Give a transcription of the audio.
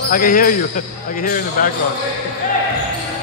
I can hear you. I can hear you in the background.